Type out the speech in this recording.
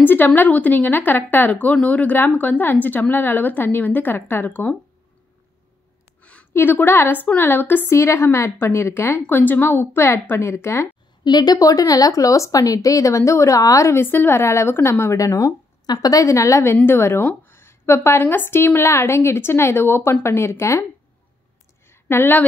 5 tumbler ஊற்றுனீங்கன்னா கரெக்டாக இருக்கும். 100 கிராமுக்கு வந்து 5 டம்ளர் அளவு தண்ணி வந்து கரெக்டாக இருக்கும். இது கூட அரை ஸ்பூன் அளவுக்கு சீரகம் ஆட் பண்ணியிருக்கேன். கொஞ்சமாக உப்பு ஆட் பண்ணியிருக்கேன். லிட்டு போட்டு நல்லா க்ளோஸ் பண்ணிவிட்டு இதை வந்து ஒரு 6 விசில் வர அளவுக்கு நம்ம விடணும். அப்போ தான் இது நல்லா வெந்து வரும். இப்போ பாருங்கள், ஸ்டீமெல்லாம் அடங்கிடுச்சு. நான் இதை ஓப்பன் பண்ணியிருக்கேன். நல்லா.